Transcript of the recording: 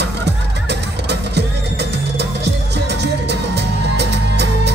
Çek, çek, çek, çek.